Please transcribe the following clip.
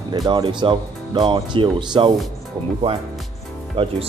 Để đo chiều sâu, đo chiều sâu của mũi khoan, đo chiều.